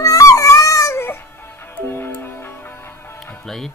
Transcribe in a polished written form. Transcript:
Apply it.